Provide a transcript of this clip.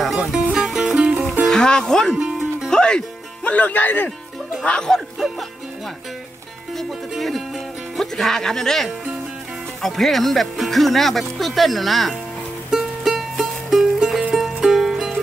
ฆ่าคน ฆ่าคน เฮ้ย มันเรื่องใหญ่นี่ ฆ่าคน ว่า นี่บ่จะกิน คนจะฆ่ากันนะเด้ เอาเพลงให้มันแบบคึกคื้นนะ แบบตื่นเต้นน่ะนะ